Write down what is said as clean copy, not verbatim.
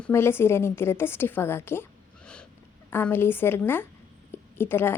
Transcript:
ಮೇಲೆ ಸೀರೆ ನಿಂತಿರುತ್ತೆ, ಸ್ಟಿಫಾಗಿ ಹಾಕಿ. ಆಮೇಲೆ ಈ ಸೆರಗನ್ನ ಈ ಥರ.